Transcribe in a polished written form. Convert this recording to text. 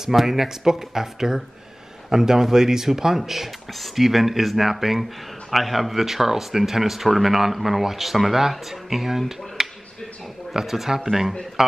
My next book after I'm done with Ladies Who Punch. Steven is napping. I have the Charleston tennis tournament on. I'm gonna watch some of that, and that's what's happening.